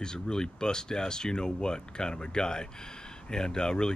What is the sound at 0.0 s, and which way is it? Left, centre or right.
Speech, left.